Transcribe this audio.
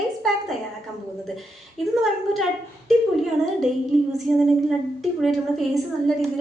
Face pack തയ്യാറാക്കാൻ പോകുന്നത്. ഇതെന്ന് പറയുമ്പോൾ ഒരു അടിപൊളിയാണ്. ഡെയിലി യൂസ് ചെയ്യുന്നുണ്ടെങ്കിൽ അടിപൊളിയായിട്ട് നമ്മുടെ ഫേസ് നല്ല രീതിയിൽ.